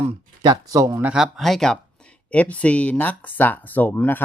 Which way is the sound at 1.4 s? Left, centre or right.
Centre.